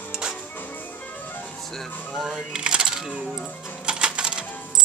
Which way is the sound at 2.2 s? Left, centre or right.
Centre.